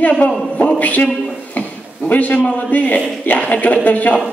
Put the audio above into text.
В общем, вы же молодые, я хочу это все.